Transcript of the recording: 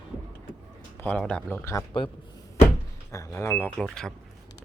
พอเราดับรถครับปุ๊บ แล้วเราล็อกรถครับ